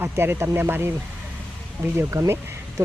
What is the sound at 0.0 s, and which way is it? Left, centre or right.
Speech, right.